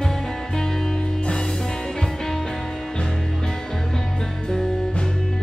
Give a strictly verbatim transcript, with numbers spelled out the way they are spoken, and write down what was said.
(no speech)